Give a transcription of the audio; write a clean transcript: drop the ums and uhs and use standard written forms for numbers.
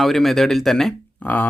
ആ ഒരു മെത്തേഡിൽ തന്നെ.